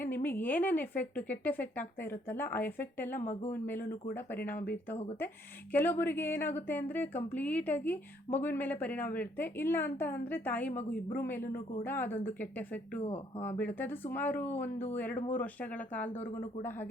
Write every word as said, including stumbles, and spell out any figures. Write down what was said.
ನಿಮಗೆ ಏನೇನು ಎಫೆಕ್ಟು, ಕೆಟ್ಟ ಎಫೆಕ್ಟ್ ಆಗ್ತಾ ಇರುತ್ತಲ್ಲ, ಆ ಎಫೆಕ್ಟ್ ಎಲ್ಲ ಮಗುವಿನ ಮೇಲೂ ಕೂಡ ಪರಿಣಾಮ ಬೀರ್ತಾ ಹೋಗುತ್ತೆ. ಕೆಲವೊಬ್ಬರಿಗೆ ಏನಾಗುತ್ತೆ ಅಂದರೆ ಕಂಪ್ಲೀಟಾಗಿ ಮಗುವಿನ ಮೇಲೆ ಪರಿಣಾಮ ಬೀರುತ್ತೆ, ಇಲ್ಲ ಅಂತ ಅಂದರೆ ತಾಯಿ ಮಗು ಇಬ್ಬರ ಮೇಲೂ ಕೂಡ ಅದೊಂದು ಕೆಟ್ಟ ಎಫೆಕ್ಟು ಬೀಳುತ್ತೆ. ಅದು ಸುಮಾರು ಒಂದು ಎರಡು ಮೂರು ವರ್ಷಗಳ ಕಾಲದವರೆಗೂ ಕೂಡ ಹಾಗೆ.